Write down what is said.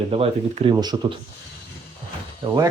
Давайте відкриємо, що тут.